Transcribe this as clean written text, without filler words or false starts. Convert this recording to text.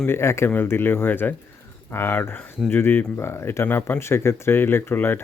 1 ml দিলে হয়ে যায়। আর যদি এটা না পান সেক্ষেত্রে ইলেকট্রোলাইট।